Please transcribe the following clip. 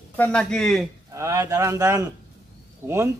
নাকি? দাঁড়ান দাঁড়ান, কোন।